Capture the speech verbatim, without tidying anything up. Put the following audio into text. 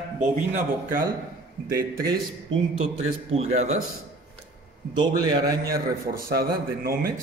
Bobina vocal de tres punto tres pulgadas, doble araña reforzada de Nomex.